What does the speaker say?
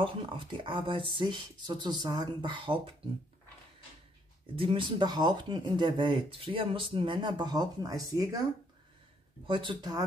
Auf die Arbeit sich sozusagen behaupten. Die müssen behaupten in der Welt. Früher mussten Männer behaupten als Jäger. Heutzutage